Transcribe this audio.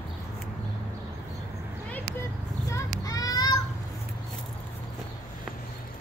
Take the stuff out.